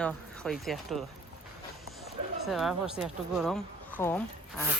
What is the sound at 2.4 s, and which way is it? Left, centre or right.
Speech, centre.